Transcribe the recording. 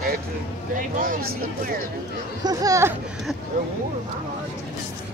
They're warm.